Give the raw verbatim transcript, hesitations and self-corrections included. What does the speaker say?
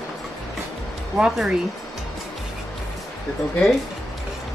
Watery. Is it okay?